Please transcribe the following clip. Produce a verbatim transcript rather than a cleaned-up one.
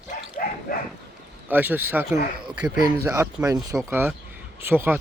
Arkadaşlar, sakın köpeğinizi atmayın sokağa. Sokak.